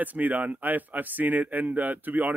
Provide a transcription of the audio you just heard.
That's me done. I've seen it, and to be honest,